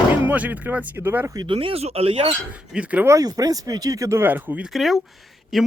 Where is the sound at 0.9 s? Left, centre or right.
Right.